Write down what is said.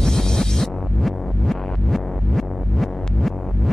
(no speech)